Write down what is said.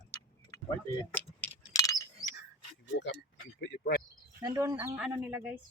Right there. You walk up, you can put your brake. Nandun ang ano nila, guys.